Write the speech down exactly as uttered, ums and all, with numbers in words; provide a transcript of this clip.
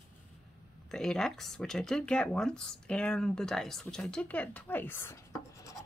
The eight X, which I did get once, and the dice, which I did get twice.